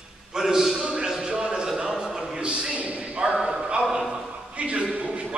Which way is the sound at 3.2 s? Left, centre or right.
Right.